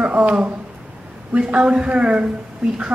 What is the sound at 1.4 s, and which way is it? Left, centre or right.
Speech, right.